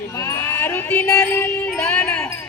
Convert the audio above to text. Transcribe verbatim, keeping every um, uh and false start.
Maruti Nandan.